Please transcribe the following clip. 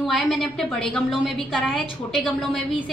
हुआ है। मैंने अपने बड़े गमलों में भी करा है, छोटे गमलों में भी इसे।